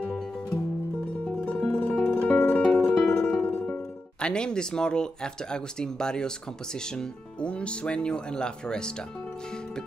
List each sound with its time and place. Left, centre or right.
1.2 s music: left
4.2 s speech: centre